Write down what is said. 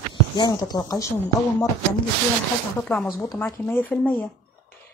يعني ما تتوقعيش ان من أول مرة بتعملي فيها الحاجة هتطلع مظبوطة معاكي 100%.